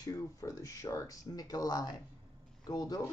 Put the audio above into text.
2 for the Sharks, Nikolai Goldobin.